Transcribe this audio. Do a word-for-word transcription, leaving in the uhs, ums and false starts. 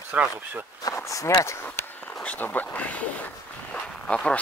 Сразу все снять, чтобы вопрос.